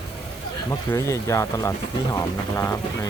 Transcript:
มะเขือใหญ่ยาวตลาดสีหอมนะครับใน